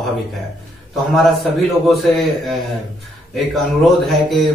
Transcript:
स्वाभाविक है। तो हमारा सभी लोगों से एक अनुरोध है कि।